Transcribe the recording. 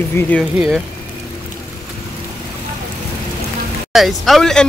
Video here. Guys, I will end.